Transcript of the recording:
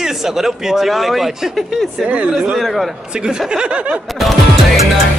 Isso, agora é o Pit, hein, molecote? Segundo brasileiro agora. Segundo.